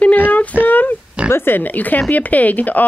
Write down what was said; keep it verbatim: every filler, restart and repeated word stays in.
Gonna have some? Listen, you can't be a pig.